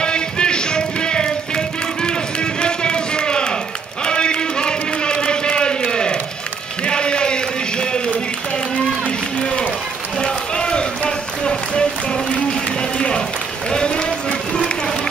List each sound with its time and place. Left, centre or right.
0.0 s music: left
4.0 s a sound: left
9.4 s run: centre